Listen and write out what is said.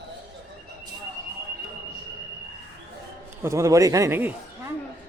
ও, তোমাদের বাড়ি এখানে নাকি? হ্যাঁ।